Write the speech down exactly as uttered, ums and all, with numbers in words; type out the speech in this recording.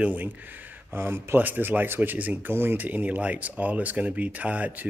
Doing. Um, plus, this light switch isn't going to any lights. All it's gonna be tied to.